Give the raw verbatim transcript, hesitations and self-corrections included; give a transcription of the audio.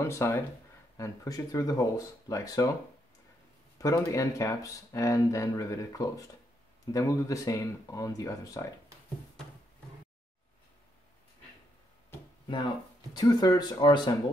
One side and push it through the holes like so. Put on the end caps and then rivet it closed. And then we'll do the same on the other side. Now, two-thirds are assembled.